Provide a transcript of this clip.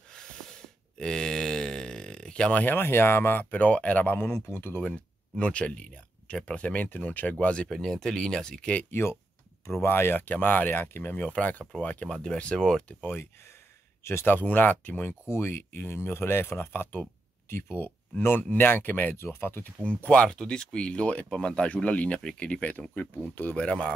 Chiama, chiama, chiama, però eravamo in un punto dove non c'è linea, cioè praticamente non c'è quasi per niente linea, sicché io provai a chiamare, anche mio amico Franco provai a chiamare diverse volte, poi c'è stato un attimo in cui il mio telefono ha fatto tipo, non neanche mezzo, ha fatto tipo un quarto di squillo e poi mandai giù la linea perché, ripeto, in quel punto dove eravamo.